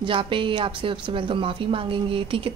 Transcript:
जहाँ पे ये आपसे सबसे पहले तो माफ़ी मांगेंगे, ठीक है।